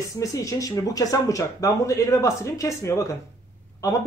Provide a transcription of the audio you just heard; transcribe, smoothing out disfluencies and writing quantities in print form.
Kesmesi için şimdi bu kesen bıçak. Ben bunu elime bastırayım, kesmiyor bakın. Ama